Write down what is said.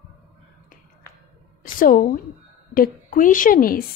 So, the question is,